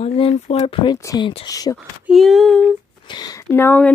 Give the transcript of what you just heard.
Then for pretend to show you. Now I'm